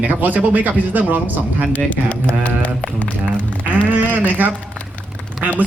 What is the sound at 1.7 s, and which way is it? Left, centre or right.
Speech, left.